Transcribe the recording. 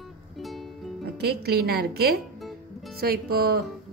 Okay, க்ளீனாக இருக்குது. So இப்போது